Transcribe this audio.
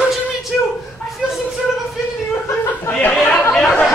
Me too. I feel some sort of affinity with you. Yeah.